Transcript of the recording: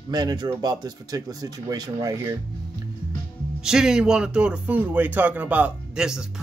manager about this particular situation right here. She didn't even want to throw the food away, talking about this is